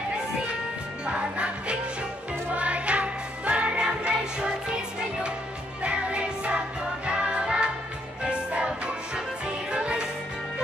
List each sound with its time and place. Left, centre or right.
1.0 s music: centre
5.8 s music: right